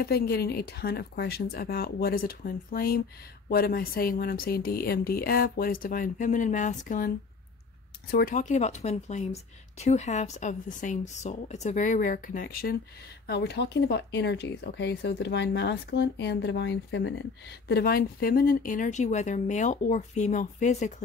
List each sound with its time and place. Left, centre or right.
0.0 s a woman's voice: left